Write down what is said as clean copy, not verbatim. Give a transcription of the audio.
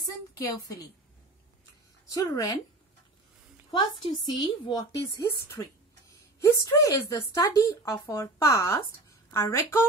Listen carefully. Children, first you see what is history. History is the study of our past, a record.